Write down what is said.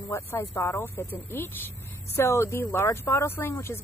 What size bottle fits in each. So the large bottle sling, which is